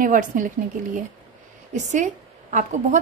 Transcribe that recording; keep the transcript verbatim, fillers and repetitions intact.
Words में लिखने के लिए। इससे आपको बहुत।